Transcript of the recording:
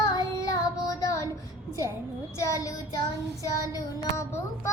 পল্লব দল, যেন চলু চঞ্চল নব।